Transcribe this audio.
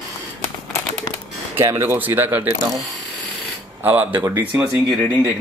कैमरे को सीधा कर देता हूँ। अब आप देखो डीसी मशीन की रीडिंग देखना।